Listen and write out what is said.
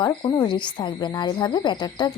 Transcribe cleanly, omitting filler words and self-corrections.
কোনো রিস্ক থাকবে না। আর এভাবে ব্যাটারটা